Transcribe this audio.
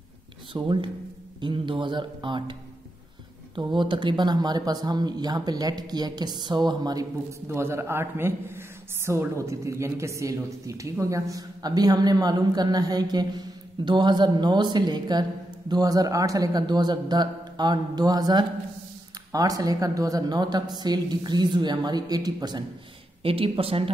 Sold in 2008। तो वो तकरीबन हमारे पास, हम यहाँ पे लेट किया कि 100 हमारी बुक्स 2008 में सोल्ड होती थी, यानी कि सेल होती थी। ठीक हो गया। अभी हमने मालूम करना है कि 2009 से लेकर 2008 से लेकर 2008 से लेकर 2009 तक सेल डिक्रीज हुई हमारी 80%। 80%।